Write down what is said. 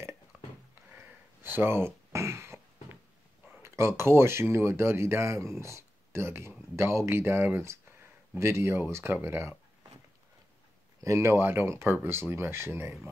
So, of course, you knew a Doggie Diamonds video was coming out. And no, I don't purposely mess your name up.